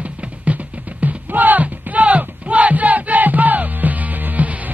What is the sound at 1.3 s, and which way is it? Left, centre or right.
Battle cry, right.